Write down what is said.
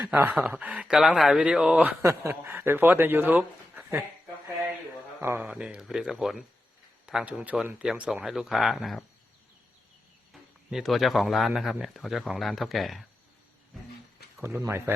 อ๋อกำลังถ่ายวิดีโอ ไปโพสต์ใน YouTube กาแฟอยู่ครับ อ๋อ นี่ผลิตผลทางชุมชนเตรียมส่งให้ลูกค้านะครับ นี่ตัวเจ้าของร้านนะครับ เนี่ยตัวเจ้าของร้านเท่าแก่ คนรุ่นใหม่ไฟ